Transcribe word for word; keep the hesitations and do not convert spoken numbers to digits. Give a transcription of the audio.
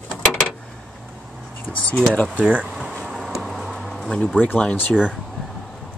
You can see that up there. My new brake lines here.